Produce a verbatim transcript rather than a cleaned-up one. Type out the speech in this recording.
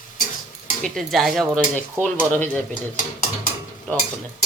পেটের জায়গা বড় হয়ে যায়, খোল বড় হয়ে যায় পেটের টক হলে।